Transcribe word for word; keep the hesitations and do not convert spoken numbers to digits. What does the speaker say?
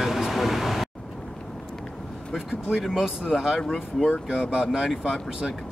This winter. We've completed most of the high roof work, uh, about ninety-five percent.